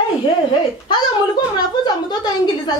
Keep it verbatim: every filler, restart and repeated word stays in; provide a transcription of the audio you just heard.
Hey, hey, hey. Sasa mlikuwa mnafunza mtoto English.